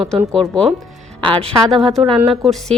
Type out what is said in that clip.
মতন করব। আর সাদা ভাতও রান্না করছি।